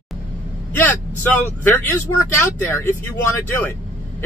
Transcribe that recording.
Yeah, so there is work out there if you want to do it.